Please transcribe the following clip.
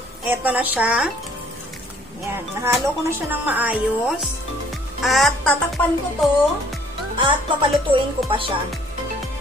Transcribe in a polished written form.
Eto na siya. Ayan, nahalo ko na siya ng maayos. At tatakpan ko to at papalutuin ko pa siya.